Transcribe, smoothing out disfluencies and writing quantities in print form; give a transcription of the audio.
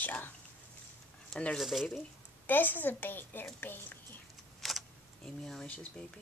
And there's a baby? This is their baby. Amy and Alicia's baby?